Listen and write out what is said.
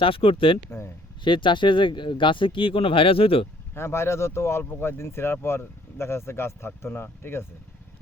চাষ করতেন, হ্যাঁ। সে চাষে যে গাছে কি কোনো ভাইরাস হইতো? হ্যাঁ, ভাইরাস হতো। অল্প কয়েকদিন ছেঁড়ার পর দেখা যাচ্ছে গাছ থাকতো না, ঠিক আছে।